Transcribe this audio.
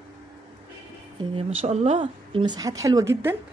ما شاء الله المساحات حلوة جدا.